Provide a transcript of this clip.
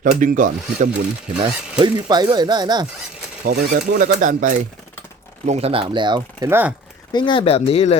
เราดึงก่อนมันจะหมุนเห็นไหมเฮ้ยมีไฟด้วยได้นะ พอไปปุ๊บแล้วก็ดันไป ลงสนามแล้วเห็นไหมง่ายๆแบบนี้เลย